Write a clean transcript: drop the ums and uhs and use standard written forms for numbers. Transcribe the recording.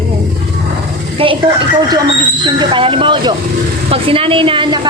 Kaya ikaw, Jo, ang magdesisyon, Jo. Kaya halimbawa, Jo, pag si nanay na.